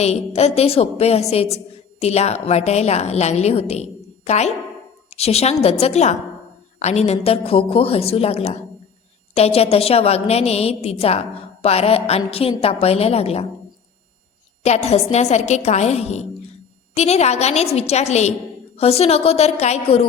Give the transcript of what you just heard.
तर ते सोपे असेच तिला वाटायला लागले होते. काय? शशांक दचकला आणि नंतर खो खो हसू लागला. त्याच्या तशा वागण्याने तिचा पारा आणखीन तापायला लागला. त्यात हसण्यासारखे काय आहे? तिने रागानेच विचारले. हसू नको तर काय करू?